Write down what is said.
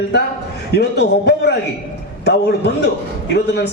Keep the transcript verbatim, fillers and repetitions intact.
ಹೇಳ್ತಾ, ಇವತ್ತು ಒಬ್ಬೊಬ್ಬರಾಗಿ ತಾವುಗಳು ಬಂದು ಇವತ್ತು ನನ್ನ.